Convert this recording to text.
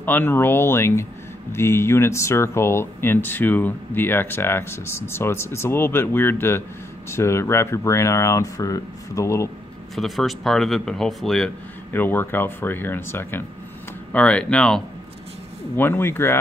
Unrolling the unit circle into the x-axis. And so it's a little bit weird to wrap your brain around for the first part of it, but hopefully it'll work out for you here in a second. All right, now when we graph